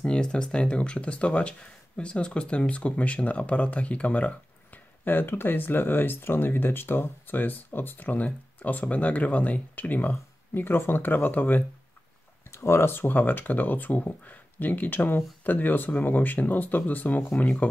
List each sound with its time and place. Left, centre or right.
0.0 s speech: centre; by 11.6 s left
12.4 s speech: left